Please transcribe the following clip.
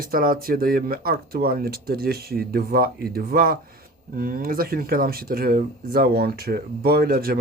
Instalację dajemy aktualnie 42,2. Za chwilkę nam się też załączy boiler, żeby